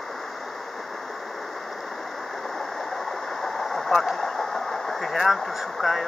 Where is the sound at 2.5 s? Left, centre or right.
Centre.